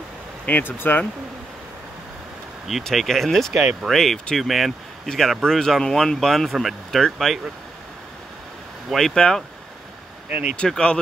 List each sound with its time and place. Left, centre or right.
0.5 s speech: left
2.9 s speech: centre
8.9 s speech: centre
10.5 s speech: centre